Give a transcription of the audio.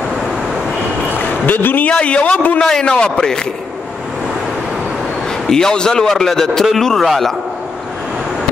د دنیا یو ګناه نه و پرېخي. یو ځل ورله د تر لور راله.